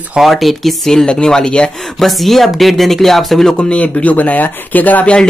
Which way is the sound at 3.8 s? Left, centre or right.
Left.